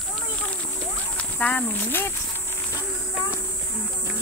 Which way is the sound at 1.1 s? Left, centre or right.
Centre.